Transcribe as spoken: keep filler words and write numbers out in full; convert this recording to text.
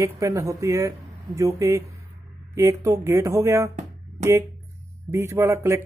एक पिन होती है जो कि एक तो गेट हो गया, एक बीच वाला कलेक्टर।